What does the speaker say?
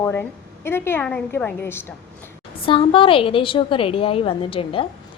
തോരൻ ഇതൊക്കെയാണ് എനിക്ക് ഭയങ്കര ഇഷ്ടം. സാമ്പാർ ഏകദേശമൊക്കെ റെഡിയായി വന്നിട്ടുണ്ട്.